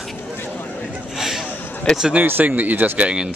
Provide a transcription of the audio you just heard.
It's a new thing that you're just getting into.